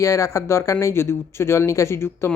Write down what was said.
রাখার দরকার নেই। যদি উচ্চ জল নিকাশিযুক্ত।